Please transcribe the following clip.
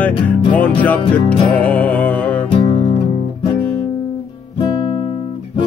pawn shop guitar.